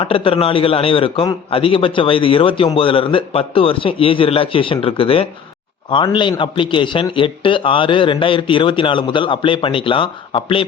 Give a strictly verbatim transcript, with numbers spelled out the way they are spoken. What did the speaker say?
மாற்றுத்திறனாளிகள் அனைவருக்கும் அதிகபட்ச வயது இருபத்தி ஒம்போதுலேருந்து பத்து வருஷம் ஏஜ் ரிலாக்ஸேஷன் இருக்குது. ஆன்லைன் அப்ளிகேஷன் எட்டு ஆறு ரெண்டாயிரத்தி இருபத்தி நாலு முதல் அப்ளை பண்ணிக்கலாம். அப்ளை.